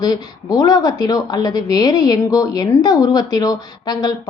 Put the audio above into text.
பூலோகத்திலோ அல்லது வேறு எங்கோ எந்த உருவத்திலோ தங்கள்.